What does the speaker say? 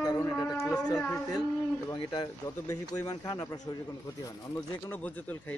কারণ এটা একটা কোলেস্ট্রল ফ্রি তেল এবং এটা যত বেশি পরিমাণ খান আপনার শরীরে কোনো ক্ষতি হয় না। অন্য যে কোনো ভোজ্য তেল খাইলে।